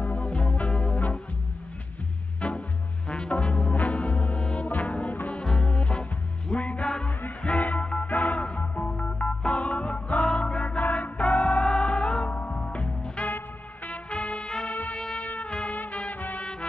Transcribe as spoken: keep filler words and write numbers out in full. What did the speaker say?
We got sixteen tons of lumber nine.